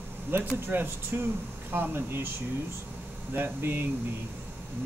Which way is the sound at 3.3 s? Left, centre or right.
Right.